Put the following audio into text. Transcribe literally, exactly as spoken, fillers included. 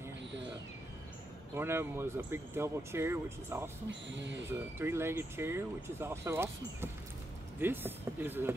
And uh, one of them was a big double chair, which is awesome. And then there's a three-legged chair, which is also awesome. This is a